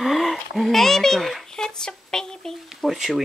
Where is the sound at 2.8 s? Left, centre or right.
Centre.